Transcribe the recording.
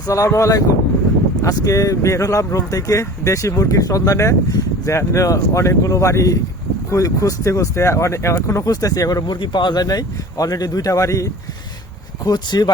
আসসালামু আলাইকুম। আজকে বের হলাম রুম থেকে দেশি মুরগির সন্ধানে। যে অনেকগুলো বাড়ি খুঁজতে খুঁজতে এখনো খুঁজতেছি, এখনো মুরগি পাওয়া যায় নাই। অলরেডি দুইটা বাড়ি খুঁজছি।